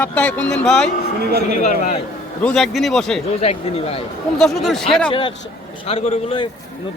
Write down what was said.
সপ্তাহে কোন দিন ভাই? শনিবার ভাই। রোজ একদিনই বসে? রোজ একদিনই ভাই। কোন দর্শকদের সেরা ষাঁড় গরুগুলো।